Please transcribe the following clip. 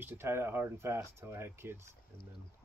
Used to tie that hard and fast till I had kids, and then.